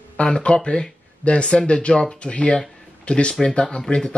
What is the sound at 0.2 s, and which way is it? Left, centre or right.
Speech, left.